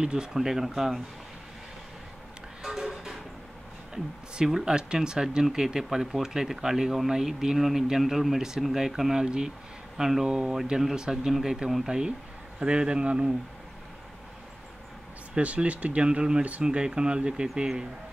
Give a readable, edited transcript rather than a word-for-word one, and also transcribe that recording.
చూసుకుంటే కనుక civil assistant సర్జన్కి అయితే 10 పోస్టులు అయితే ఖాళీగా ఉన్నాయి. దీనిలోని general medicine, gynaecology and general సర్జన్కి అయితే ఉంటాయి. అదేవిధంగాను specialist general medicine గైనకాలజీకి అయితే.